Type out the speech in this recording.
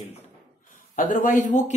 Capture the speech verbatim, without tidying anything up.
Otherwise वो।